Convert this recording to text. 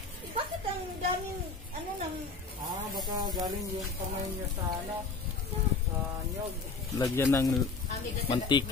Eh, bakit ang daming ano ng Ah, baka galing yung kamay niya sa ano, sa nyog. Lagyan ng mantika.